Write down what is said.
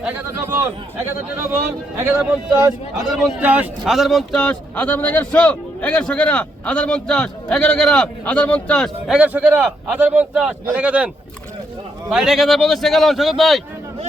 1000 double, 1000 double, 1050, 1050, 1050, 1000 1100, 1100 গেরা, 1050, 11 গেরা, 1050, 1100 গেরা, 1050। টাকা দেন ভাই, 1050 টাকা লোন শোকত ভাই।